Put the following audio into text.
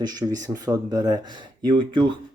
1800 бере. І утюг.